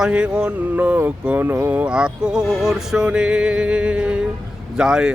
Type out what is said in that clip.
অন্য কোনো আকর্ষণে। যায়।